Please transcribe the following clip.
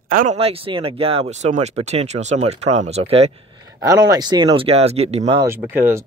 I don't like seeing a guy with so much potential and so much promise, okay? I don't like seeing those guys get demolished because